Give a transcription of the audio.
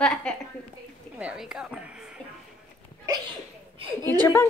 There we go. Eat your bun.